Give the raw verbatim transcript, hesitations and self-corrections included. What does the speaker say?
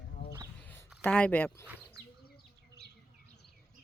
ตายแบบ